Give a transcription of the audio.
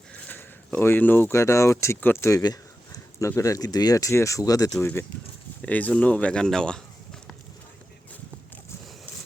ওই নৌকাটাও ঠিক করতে হইবে, নৌকাটা আর কি ধুইয়া ঠিয়া শুকা দিতে হইবে, এই জন্য ব্যাগান নেওয়া।